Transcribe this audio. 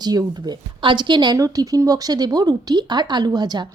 উঠবে। আজকে nano tiffin বক্সে দেবো রুটি আর আলু ভাজা।